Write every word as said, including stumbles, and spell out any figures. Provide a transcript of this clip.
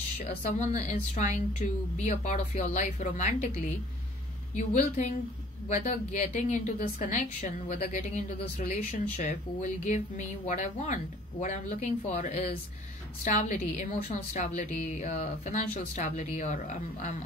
Uh, someone is trying to be a part of your life romantically, you will think whether getting into this connection, whether getting into this relationship will give me what I want. What I'm looking for is stability, emotional stability, uh, financial stability, or I'm, I'm,